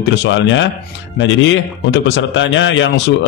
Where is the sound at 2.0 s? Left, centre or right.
Left.